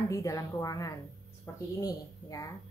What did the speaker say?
Di dalam ruangan seperti ini ya.